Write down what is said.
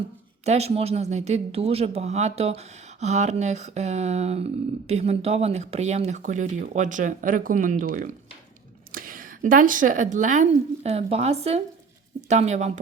Теж можна знайти дуже багато гарних пігментованих, приємних кольорів. Отже, рекомендую. Далі Едлен бази. Там я вам